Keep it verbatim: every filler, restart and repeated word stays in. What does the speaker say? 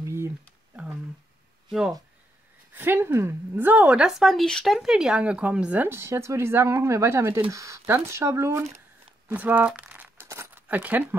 Ähm, ja, finden. So, das waren die Stempel, die angekommen sind. Jetzt würde ich sagen, machen wir weiter mit den Stanzschablonen. Und zwar erkennt man